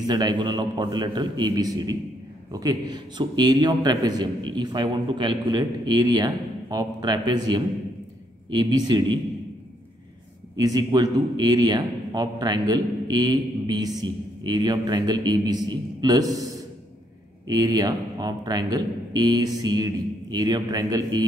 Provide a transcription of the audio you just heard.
The diagonal of quadrilateral ABCD. Okay, so area of trapezium, if I want to calculate area of trapezium ABCD is equal to area of triangle ABC, area of triangle ABC plus area of triangle ACD, area of triangle.